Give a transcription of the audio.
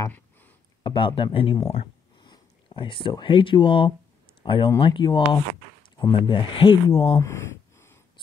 About them anymore. I still hate you all. I don't like you all. Or maybe I hate you all.